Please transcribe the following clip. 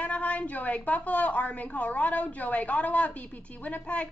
Anaheim, Joe Egg Buffalo, Armin Colorado, Joe Egg Ottawa, VPT Winnipeg,